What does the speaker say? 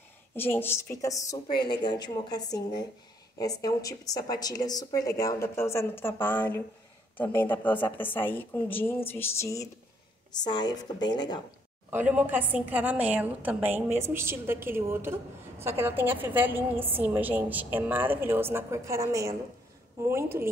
Gente, fica super elegante o mocassim, né? É um tipo de sapatilha super legal, dá pra usar no trabalho, também dá pra usar pra sair com jeans, vestido, saia, fica bem legal. Olha o mocassim caramelo também, mesmo estilo daquele outro, só que ela tem a fivelinha em cima, gente. É maravilhoso na cor caramelo, muito lindo.